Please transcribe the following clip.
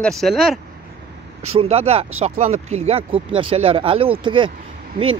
Нәрсәләр шунда да сакланып килгән күп нәрсәләр. Әле ул теге мин.